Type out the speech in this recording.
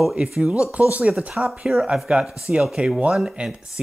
If you look closely at the top here, I've got CLK1 and